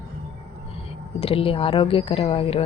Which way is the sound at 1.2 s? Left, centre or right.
Left.